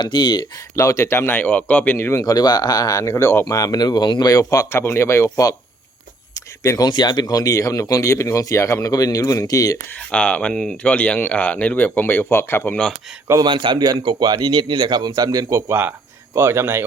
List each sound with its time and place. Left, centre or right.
0.0 s speech: left
0.8 s speech: left
1.4 s speech: left
2.2 s speech: left
3.5 s speech: left
4.8 s speech: left
6.3 s a sound: left
6.8 s speech: left
10.1 s speech: centre; by 12.7 s left
13.4 s a man's voice: right
16.3 s speech: right